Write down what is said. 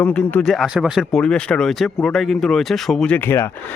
কিন্তু যে আশেপাশের পরিবেশটা রয়েছে পুরোটাই কিন্তু রয়েছে সবুজে ঘেরা।